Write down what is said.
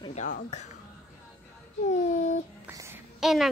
My dog. And I'm